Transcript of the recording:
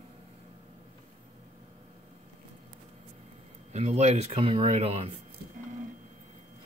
And the light is coming right on.